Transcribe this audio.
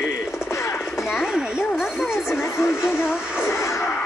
なんやようわからしませんけど。